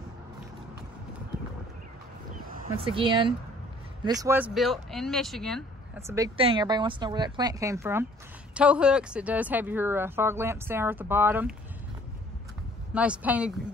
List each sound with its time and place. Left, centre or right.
2.4 s a sound: right
2.9 s speech: centre
5.9 s speech: centre
12.9 s speech: centre